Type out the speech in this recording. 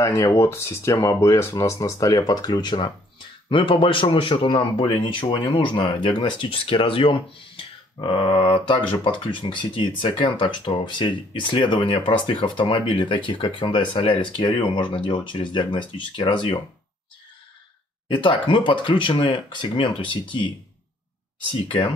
Вот система ABS у нас на столе подключена. Ну и по большому счету нам более ничего не нужно. Диагностический разъем также подключен к сети CCAN, так что все исследования простых автомобилей, таких как Hyundai Solaris, Kia Rio, можно делать через диагностический разъем. Итак, мы подключены к сегменту сети CCAN.